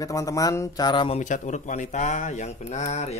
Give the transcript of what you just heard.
Oke teman-teman, cara memijat urut wanita yang benar ya.